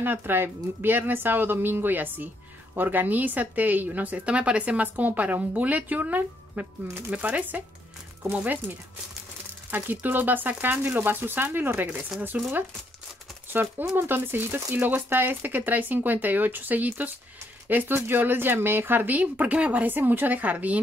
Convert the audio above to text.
Trae viernes, sábado, domingo y así. Organízate y no sé. Esto me parece más como para un bullet journal. Me parece. Como ves, mira. Aquí tú los vas sacando y los vas usando y los regresas a su lugar. Son un montón de sellitos. Y luego está este que trae 58 sellitos. Estos yo les llamé jardín porque me parece mucho de jardín.